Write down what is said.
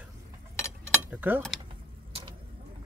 D'accord?